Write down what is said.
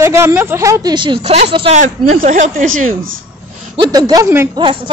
That got mental health issues, classified mental health issues, with the government classified.